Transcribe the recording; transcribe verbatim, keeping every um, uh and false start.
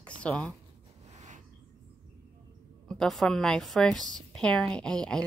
So, but for my first pair, I, I, I